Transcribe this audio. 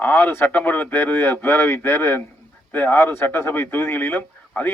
6 சட்டமன்ற தேர்தல் பேரவை தேர்தல் 6 சட்டசபை தொகுதிகளிலும் அதிக.